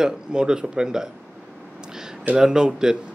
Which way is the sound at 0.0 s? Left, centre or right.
Centre.